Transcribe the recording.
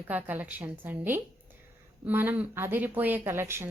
Collections అండి. మనం అదిరిపోయే కలెక్షన్.